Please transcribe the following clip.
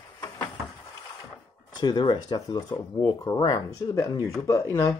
to the rest. You have to sort of walk around, which is a bit unusual, but you know,